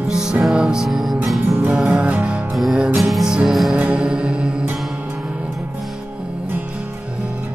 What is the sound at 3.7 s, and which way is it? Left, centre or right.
Music, centre.